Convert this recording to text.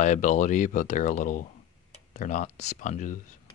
Liability, but they're not sponges.